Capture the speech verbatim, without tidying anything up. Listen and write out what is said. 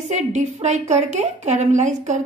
इसे deep fry करके caramelise कर।